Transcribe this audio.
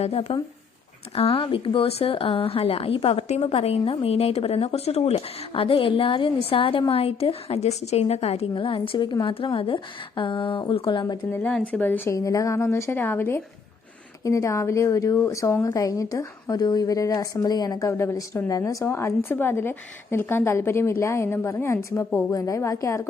അപ്പം ആ big boss അല്ല, ഈ പവർ ടീം പറയുന്ന മെയിനായിട്ട് പറയുന്ന കുറച്ച് റൂള് അത് എല്ലാവരും നിസ്സാരമായിട്ട് അഡ്ജസ്റ്റ് ചെയ്യുന്ന കാര്യങ്ങൾ അൻസിബയ്ക്ക് മാത്രം അത് ഉൾക്കൊള്ളാൻ പറ്റുന്നില്ല. അൻസിബ അത് ചെയ്യുന്നില്ല. കാരണം എന്ന് വെച്ചാൽ ഇന്ന് രാവിലെ ഒരു സോങ് കഴിഞ്ഞിട്ട് ഇവരൊരു അസംബ്ലി കണക്ക് അവിടെ വിളിച്ചിട്ടുണ്ടായിരുന്നു. സോ അൻസിബ അതിൽ നിൽക്കാൻ താല്പര്യമില്ല എന്നും പറഞ്ഞ് അൻസിബ പോവുകയുണ്ടായി. ബാക്കി ആർക്കും